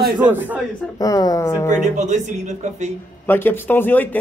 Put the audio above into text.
Duas. Se perder pra dois cilindros vai ficar feio. Mas aqui é pistãozinho 80.